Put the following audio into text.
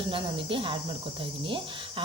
ನಾನಿಲ್ಲಿ ಆ್ಯಡ್ ಮಾಡ್ಕೊತಾ ಇದ್ದೀನಿ.